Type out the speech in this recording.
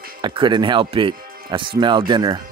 I couldn't help it. I smell dinner.